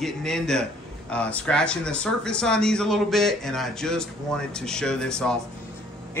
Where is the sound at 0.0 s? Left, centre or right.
Centre.